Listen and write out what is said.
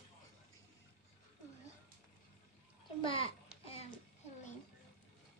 Coba feeling.